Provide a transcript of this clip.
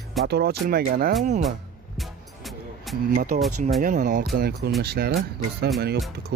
Motor ochilmagan, ha, umuman. Motor ochilmagan, mana orqadan ko'rinishlari do'stlar, mana yoppa.